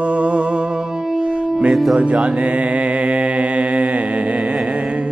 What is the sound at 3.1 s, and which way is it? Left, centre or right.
Mantra, right.